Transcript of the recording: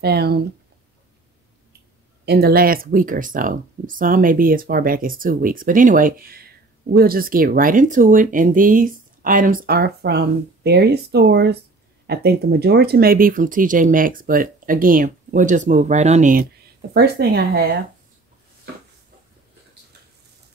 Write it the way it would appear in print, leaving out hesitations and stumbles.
Found in the last week or so. Some may be as far back as 2 weeks. But anyway, we'll just get right into it. And these items are from various stores. I think the majority may be from TJ Maxx, but again, we'll just move right on in. The first thing I have